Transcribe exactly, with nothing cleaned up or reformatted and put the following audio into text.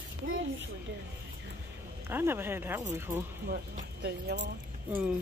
We usually do. I never had that one before. What, the yellow one? Mm.